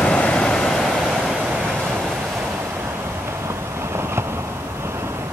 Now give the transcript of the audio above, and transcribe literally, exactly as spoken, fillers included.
(no speech)